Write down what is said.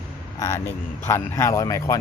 1,500 ไมครอน